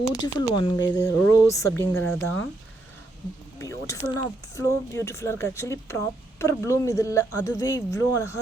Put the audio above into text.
Beautiful ஒன்ங்க இது. Rose அப்படிங்கிறது தான். பியூட்டிஃபுல்னால் அவ்வளோ பியூட்டிஃபுல்லாக இருக்குது. ஆக்சுவலி ப்ராப்பர் ப்ளூம் இது இல்லை, அதுவே இவ்வளோ அழகாக.